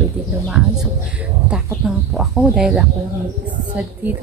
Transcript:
Pwede dumaan. So, takot na po ako dahil ako lang mag-isa dito.